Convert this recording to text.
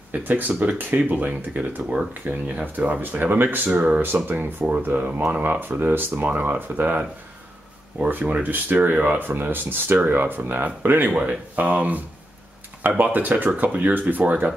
It takes a bit of cabling to get it to work, and you have to obviously have a mixer or something for the mono out for this, the mono out for that, or if you want to do stereo out from this and stereo out from that. But anyway, I bought the Tetra a couple years before I got